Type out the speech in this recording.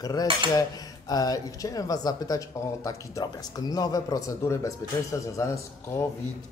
Krecie. I chciałem Was zapytać o taki drobiazg. Nowe procedury bezpieczeństwa związane z COVID.